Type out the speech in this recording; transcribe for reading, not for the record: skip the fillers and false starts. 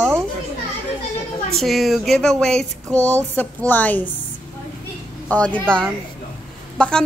To give away school supplies. O, di ba? Baka.